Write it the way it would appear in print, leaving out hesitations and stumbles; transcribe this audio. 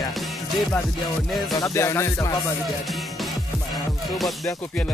Today birthday ya Ones, labda ya kando itakuwa birthday ya Tiki. So birthday yako pia.